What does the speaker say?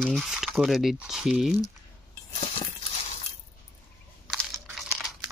Mixed করে দিচ্ছি।